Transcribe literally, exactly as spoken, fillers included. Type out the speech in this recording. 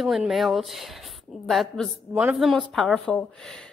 Male, that was one of the most powerful.